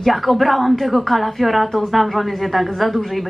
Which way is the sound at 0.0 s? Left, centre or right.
Centre.